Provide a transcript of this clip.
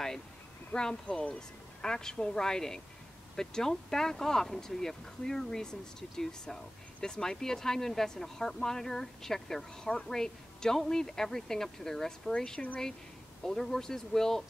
Ground poles, actual riding. But don't back off until you have clear reasons to do so. This might be a time to invest in a heart monitor, check their heart rate. Don't leave everything up to their respiration rate. Older horses will